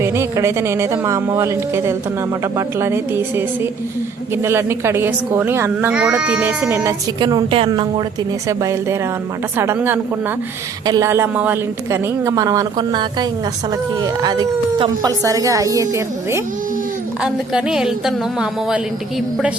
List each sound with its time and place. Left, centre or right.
0.0 s a woman's voice: centre